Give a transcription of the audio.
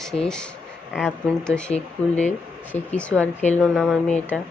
শেষ। আয়াতমণি তো সে কুলে, সে কিছু আর খেলো না আমার মেয়েটা।